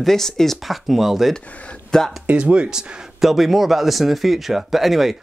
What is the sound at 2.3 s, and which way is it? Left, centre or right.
Speech, right.